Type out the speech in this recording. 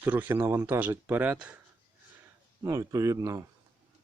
Трохи навантажить перед. Ну, відповідно,